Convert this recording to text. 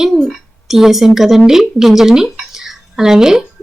తీసేసాం కదండి గింజల్ని. అలాగే.